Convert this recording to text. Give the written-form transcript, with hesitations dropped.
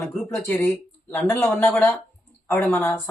గ్రూప్లో చేరి లండన్లో ఉన్నా కూడా ఆవిడ మన.